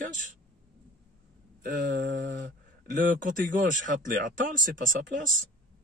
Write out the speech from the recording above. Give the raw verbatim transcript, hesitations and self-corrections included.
كانش. آه le côté gauche حاط لي عطال، c'est pas sa place.